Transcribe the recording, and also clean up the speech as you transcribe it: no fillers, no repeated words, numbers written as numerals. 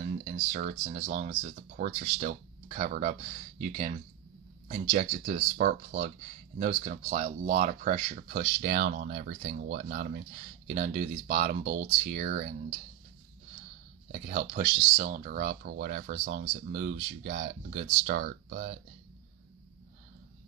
Inserts, and as long as the ports are still covered up, you can inject it through the spark plug, and those can apply a lot of pressure to push down on everything and whatnot. I mean, you can undo these bottom bolts here, and that could help push the cylinder up or whatever. As long as it moves, you got a good start. But